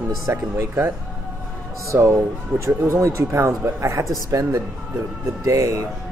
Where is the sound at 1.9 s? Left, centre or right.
Right.